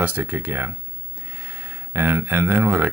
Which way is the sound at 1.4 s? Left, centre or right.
Right.